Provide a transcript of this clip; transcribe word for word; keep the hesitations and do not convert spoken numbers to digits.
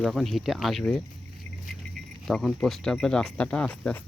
যখন হিটে আসবে তখন প্রস্রাবের রাস্তাটা আস্তে আস্তে।